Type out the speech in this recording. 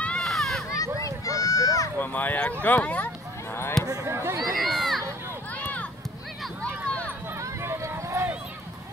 Come on, Maya, go. Nice.